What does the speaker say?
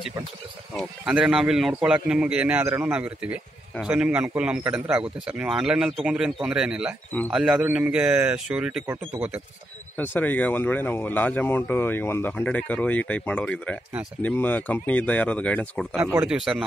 Cheap ಅನ್ಸುತ್ತೆ sir. ಅಂದ್ರೆ ನಾವಿಲ್ಲಿ ನೋಡ್ಕೊಳಕ್ ನಿಮ್ಗೆ ಏನೇ ಆದ್ರೂ ನಾವ್ ಇರ್ತೀವಿ. ಸೊ ನಿಮ್ಗೆ ಅನುಕೂಲ ನಮ್ಮ ಕಡೆ ಅಂದ್ರೆ ಆಗುತ್ತೆ ಸರ್. ನೀವು ಆನ್ಲೈನ್ ಅಲ್ಲಿ ತಗೊಂಡ್ರೆ ಏನು ತೊಂದರೆ ಏನಿಲ್ಲ, ಅಲ್ಲಾದ್ರೂ ನಿಮಗೆ ಶ್ಯೂರಿಟಿ ಕೊಟ್ಟು ತಗೋತಿರ್ತೀವಿ ಸರ್. ಸರ್, ಈಗ ಒಂದ್ ವೇಳೆ ನಾವು ಲಾರ್ಜ್ ಅಮೌಂಟ್ ಈಗ ಒಂದು 100 ಎಕರ್ ಈ ಟೈಪ್ ಮಾಡೋರು ಇದ್ರೆ ಹಾಂ ಸರ್, ನಿಮ್ಮ ಕಂಪ್ನಿಯಿಂದ ಯಾರಾದ್ರು ಗೈಡೆನ್ಸ್ ಕೊಡ್ತಾರೆ? ಕೊಡ್ತೀವಿ ಸರ್. ನಾವು.